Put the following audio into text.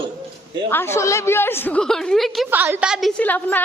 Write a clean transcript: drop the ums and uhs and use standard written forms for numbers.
আসলে ভিউয়ার্স, গরুয়ে কি পাল্টা দিছিল আপনারা?